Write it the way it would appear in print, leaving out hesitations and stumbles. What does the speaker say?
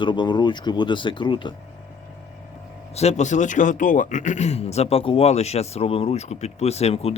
Зробимо ручку, буде все круто. Все, посилочка готова. Запакували, зараз робимо ручку, підписуємо куди.